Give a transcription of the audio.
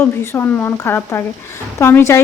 ভীষণ মন খারাপ থাকে। তো আমি চাই।